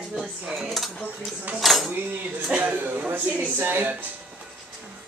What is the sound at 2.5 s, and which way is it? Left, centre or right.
Speech, right.